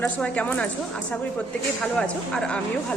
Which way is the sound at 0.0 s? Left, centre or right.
Centre.